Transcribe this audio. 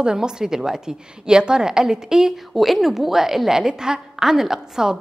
المصري دلوقتي. يا ترى قالت إيه وإيه النبوءة اللي قالتها عن الاقتصاد؟